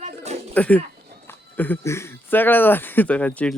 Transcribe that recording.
सगळ्यात भारी होतं का चिडली.